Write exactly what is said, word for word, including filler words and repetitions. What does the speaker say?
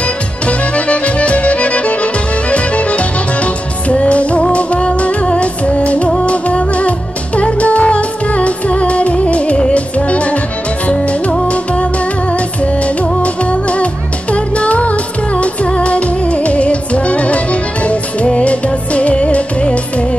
Сънувала, сънувала Търновска царица, сънувала, сънувала Търновска царица, пресреда се, пресреда.